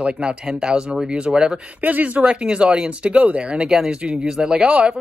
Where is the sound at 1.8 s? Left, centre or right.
Right.